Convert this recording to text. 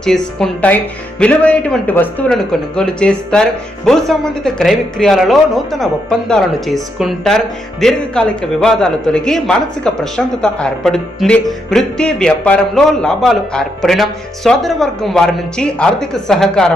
చేసుకుంటాయి. విలువైనటువంటి వస్తువులను కొనుగోలు చేస్తారు. భూ సంబంధిత క్రయ విక్రయాలలో నూతన ఒప్పందాలను చేసుకుంటారు. దీర్ఘకాలిక వివాదాలు తొలగి మానసిక ప్రశాంతత ఏర్పడుతుంది. వృత్తి వ్యాపారంలో లాభాలు ఏర్పడిన సోదర వర్గం వారి నుంచి ఆర్థిక సహకారం.